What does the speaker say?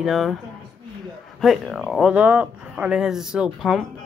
You know, put it all up, and it has this little pump.